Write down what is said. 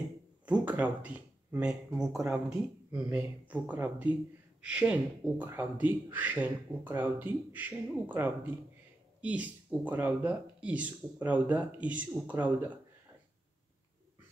ვუკრავდი, მე ვუკრავდი, მე ვუკრავდი, შენ უკრავდი, შენ უკრავდი, შენ უკრავდი. ის უკრავდა, ის უკრავდა, ის უკრავდა.